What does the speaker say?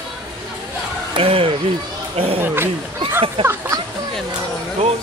Eddie, Eddie. I'm getting a little nervous.